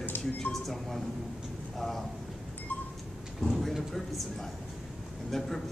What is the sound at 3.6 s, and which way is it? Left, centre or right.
A man's voice, centre.